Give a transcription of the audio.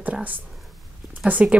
Atrás. Así que